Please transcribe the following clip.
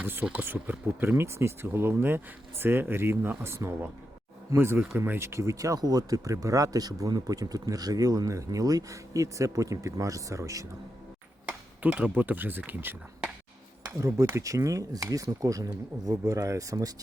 Висока супер-пупер міцність, головне — це рівна основа. Ми звикли маячки витягувати, прибирати, щоб вони потім тут не ржавіли, не гніли, і це потім підмажеться розчином. Тут робота вже закінчена. Робити чи ні, звісно, кожен вибирає самостійно.